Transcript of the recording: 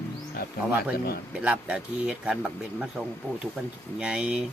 ครับ เพราะว่าเพิ่น มาตลอด ไปรับแต่ที่เฮ็ดขันบักเบนมาส่งปู่ทุกวันใหญ่